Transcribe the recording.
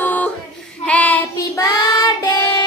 Happy birthday.